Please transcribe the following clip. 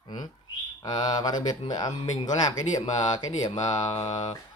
Ừ. Và đặc biệt mình có làm cái điểm.